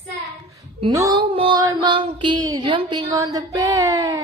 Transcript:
No more monkey jumping on the bed.